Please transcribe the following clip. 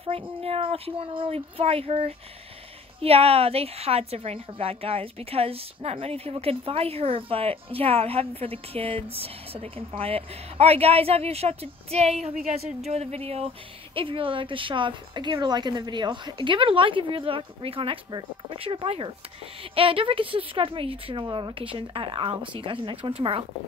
Right now, if you want to really buy her. Yeah, they had to bring her back, guys, because not many people could buy her, but yeah, I have it for the kids so they can buy it. Alright, guys, I have your shop today. Hope you guys enjoy the video. If you really like the shop, give it a like in the video. Give it a like if you're the Recon expert. Make sure to buy her. And don't forget to subscribe to my YouTube channel with notifications, and I'll see you guys in the next one tomorrow.